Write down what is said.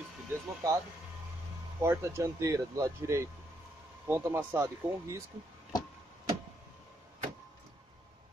Risco deslocado. Porta dianteira do lado direito, ponta amassada e com risco.